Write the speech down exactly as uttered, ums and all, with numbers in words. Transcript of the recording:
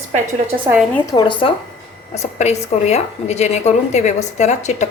स्पॅच्युलाच्या साहाय्याने थोडंसं असं प्रेस करूया, म्हणजे जेणेकरून ते व्यवस्थित त्याला चिटक.